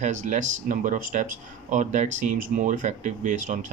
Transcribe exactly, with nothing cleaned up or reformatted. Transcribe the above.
Has less number of steps or that seems more effective based on.